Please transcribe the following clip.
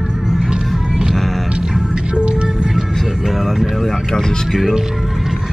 That's it really, I'm nearly at Gaz's school.